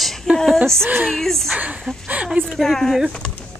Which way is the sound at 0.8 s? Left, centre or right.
Right.